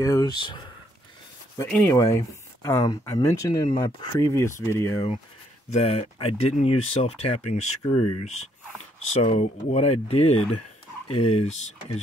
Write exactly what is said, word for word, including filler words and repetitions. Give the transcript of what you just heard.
But anyway, um, I mentioned in my previous video that I didn't use self-tapping screws. So what I did is, as